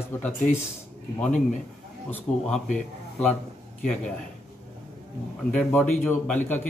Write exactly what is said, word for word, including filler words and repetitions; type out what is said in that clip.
बटा तेईस की मॉर्निंग में उसको वहाँ पे प्लाट किया गया है। डेड बॉडी जो बालिका की।